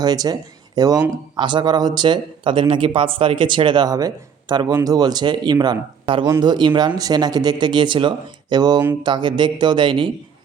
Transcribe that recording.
হয়েছে এবং আশা করা হচ্ছে তাদের নাকি 5 তারিখে ছেড়ে দেওয়া হবে। তার বন্ধু বলছে ইমরান, তার বন্ধু ইমরান সে নাকি দেখতে গিয়েছিল এবং তাকে দেখতেও দেয়নি।